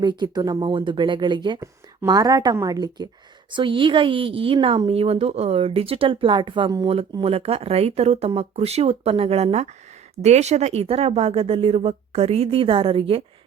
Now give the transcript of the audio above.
ಬೇಕಿತ್ತು ನಮ್ಮ ಒಂದು ಬೆಳೆಗಳಿಗೆ ಮಾರಾಟ ಮಾಡಲಿಕ್ಕೆ. ಸೊ ಈಗ ಈ ನಾಮ್, ಈ ಒಂದು ಡಿಜಿಟಲ್ ಪ್ಲಾಟ್ಫಾರ್ಮ್ ಮೂಲಕ ರೈತರು ತಮ್ಮ ಕೃಷಿ ಉತ್ಪನ್ನಗಳನ್ನು ದೇಶದ ಇತರ ಭಾಗದಲ್ಲಿರುವ ಖರೀದಿದಾರರಿಗೆ.